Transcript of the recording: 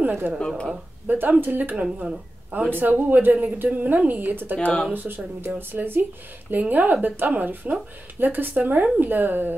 ነገር አለው። አዎ፣ በጣም ትልቅ ነው የሚሆነው። አሁን ሰው ወደ ንግድም ምናምን እየተጠቀመ ነው social media ውን። ስለዚህ ለእኛ በጣም አሪፍ ነው፣ ለ customer ም።